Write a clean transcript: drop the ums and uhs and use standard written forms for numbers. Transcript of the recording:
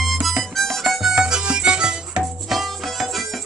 (no speech)